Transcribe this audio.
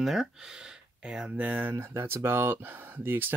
There. And then that's about the extent.